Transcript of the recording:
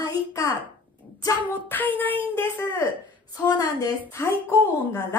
いっか。じゃもったいないんです。そうなんです。最高音が